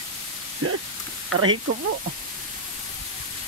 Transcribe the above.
Aray ko po.